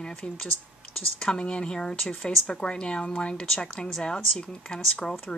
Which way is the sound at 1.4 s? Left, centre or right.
Left.